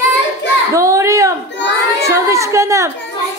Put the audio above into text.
Doğruyum. Çalışkanım.